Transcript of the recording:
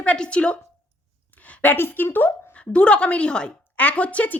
Patties ছিল। Patties কিন্তু দু রকমেরই হয়, এক হচ্ছে।